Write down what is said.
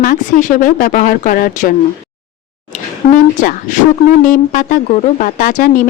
Mask হিসেবে ব্যবহার করার জন্য। নিম চা। শুকনো নিম পাতা গুঁড়ো বা তাজা নিমের।